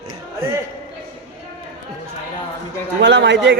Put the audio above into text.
तुम्हाला माहिती आहे.